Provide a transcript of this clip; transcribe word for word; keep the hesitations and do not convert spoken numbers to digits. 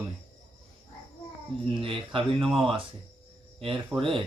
কাবিননামাও আছে। এরপরে।